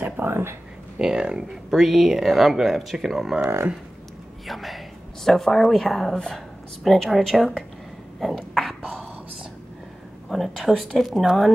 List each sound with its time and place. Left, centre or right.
0.3 s speech: right
0.9 s speech: centre
3.4 s speech: right
4.5 s speech: centre
8.2 s a sound: centre
10.3 s speech: centre